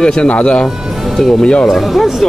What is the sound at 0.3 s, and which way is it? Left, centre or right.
Speech, left.